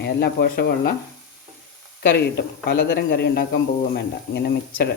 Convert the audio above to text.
എല്ലാ പോഷകമുള്ള കറി കിട്ടും. പലതരം കറി ഉണ്ടാക്കാൻ പോവുകയും വേണ്ട. ഇങ്ങനെ മിക്സഡ്.